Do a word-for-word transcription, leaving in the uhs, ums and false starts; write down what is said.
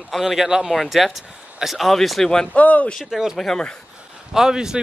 I'm gonna get a lot more in depth. I obviously went, oh shit, there goes my camera. Obviously.